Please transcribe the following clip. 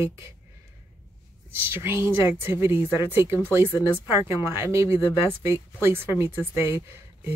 Strange activities that are taking place in this parking lot. And maybe the best place for me to stay.